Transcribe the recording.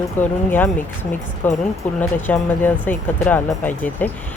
करून घ्या, mix mix करून पूर्ण त्याच्यामध्ये असं एकत्र आलं पाहिजे ते.